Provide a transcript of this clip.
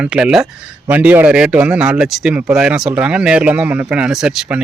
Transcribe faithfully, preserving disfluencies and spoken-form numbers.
இல்லை. வண்டியோட ரேட்டு வந்து நாலு லட்சத்தி முப்பதாயிரம் சொல்கிறாங்க. நேரில் வந்து முன்ன பின்ன அனுசரித்து பண்ணி.